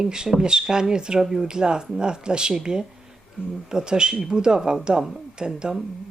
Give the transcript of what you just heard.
Większe mieszkanie zrobił dla nas, dla siebie, bo też i budował dom. Ten dom.